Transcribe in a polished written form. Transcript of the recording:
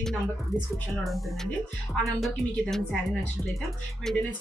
Number డిస్క్రిప్షన్లో ఉంటుందండి. ఆ నెంబర్కి మీకు ఏదైనా శారీ నచ్చినట్లయితే వెంటనే.